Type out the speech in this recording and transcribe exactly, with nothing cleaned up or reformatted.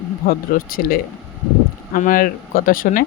ভদ্র ছেলে, আমার কথা শুনে।